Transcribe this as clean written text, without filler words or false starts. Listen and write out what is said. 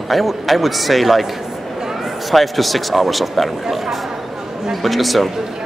I would say like 5 to 6 hours of battery life, which is a